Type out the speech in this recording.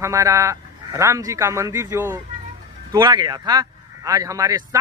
हमारा राम जी का मंदिर जो तोड़ा गया था, आज हमारे।